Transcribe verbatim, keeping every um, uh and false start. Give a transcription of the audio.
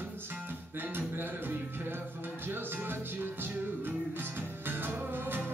Then you better be careful just what you choose. Oh.